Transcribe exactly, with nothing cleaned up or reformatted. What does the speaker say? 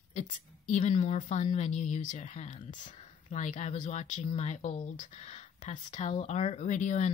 It's even more fun when you use your hands. Like, I was watching my old pastel art video and